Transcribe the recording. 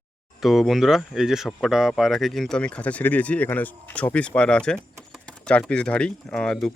তো বন্ধুরা, এই যে সবকটা পায়রাকে কিন্তু আমি খাঁচা ছেড়ে দিয়েছি। এখানে 6 পিস পায়রা আছে, 4 পিস ধাড়ি আর 2।